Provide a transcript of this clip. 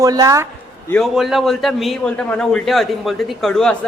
बोलला, यो बोलला, बोलता मी बोलता मला उलट्या होती, बोलते ती कडू असं.